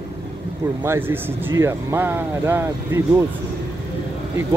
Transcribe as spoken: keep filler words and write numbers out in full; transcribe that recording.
Por mais esse dia maravilhoso. E